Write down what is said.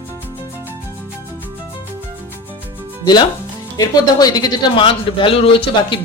দিলাম। এরপর দেখো এদিকে যেটা মান ভ্যালু রয়েছে বাকি।